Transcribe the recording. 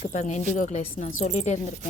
பாருங்கள், indigo glaze நான் சொல்லிகிட்டே இருந்திருப்பேன்.